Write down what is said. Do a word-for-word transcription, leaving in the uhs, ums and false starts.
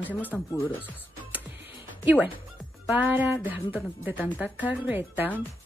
Seamos tan pudorosos. Y bueno, para dejarnos de tanta carreta,